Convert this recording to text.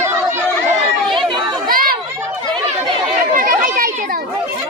দেখাই যাইতে দাও।